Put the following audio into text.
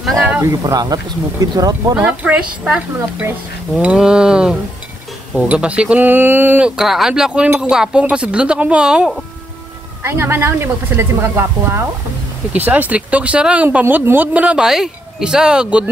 Mga Grabe, gaparangat pa sa bukid sa rat mo, no? Mga fresh pa, mga fresh. Oh. Oh, basi kun karaan bala ko ni makagwapo, pasudlon ta kamo, haw. Ay, ngaa man haw, indi magpasulod si makagwapo, haw? Kis-a, istrikto kis-a ra, ang pamudmod mo na, bay. Kis-a, good.